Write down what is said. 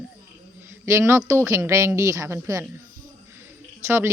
เลี้ยงนอกตู้แข็งแรงดีค่ะเพื่อนๆ ชอบ